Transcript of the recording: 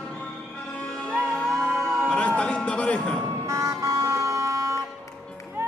Para esta linda pareja.